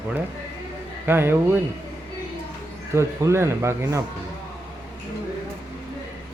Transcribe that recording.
પડે. કાંઈ એવું હોય ને તો જ ફૂલે ને, બાકી ના ફૂલે.